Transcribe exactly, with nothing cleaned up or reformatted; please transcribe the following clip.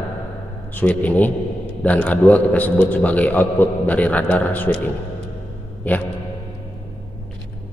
Suite ini, dan A dua kita sebut sebagai output dari radar suite ini ya.